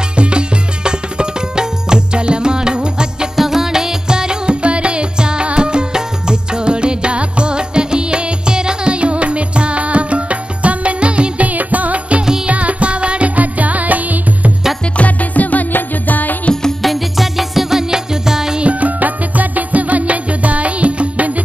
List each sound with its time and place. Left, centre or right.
0.1 s music: right
3.3 s music: centre; by 11.4 s right
11.4 s music: right
13.4 s music: right
15.0 s music: left
16.8 s music: centre
18.6 s music: right